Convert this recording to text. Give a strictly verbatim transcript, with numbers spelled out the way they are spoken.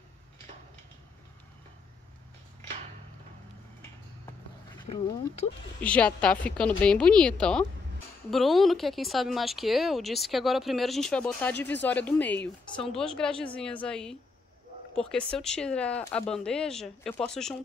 Pronto. Já tá ficando bem bonita, ó. Bruno, que é quem sabe mais que eu, disse que agora primeiro a gente vai botar a divisória do meio. São duas gradezinhas aí, porque se eu tirar a bandeja, eu posso juntar.